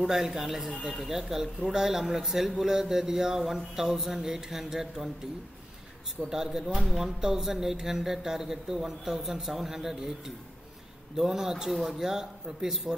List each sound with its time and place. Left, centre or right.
0.0 s a man's voice: centre
6.3 s a man's voice: centre